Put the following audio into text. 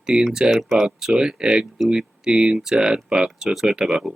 3 4 5 6, 1 2 3 4 5 6, 6টা বাহু।